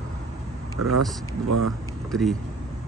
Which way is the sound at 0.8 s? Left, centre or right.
Right.